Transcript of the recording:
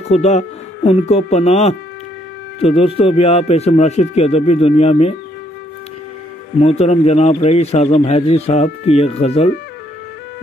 खुदा उनको पनाह। तो दोस्तों, अभी आप SM Rashid की अदबी दुनिया में मोहतरम जनाब रईस आज़म हैदरी साहब की एक गज़ल।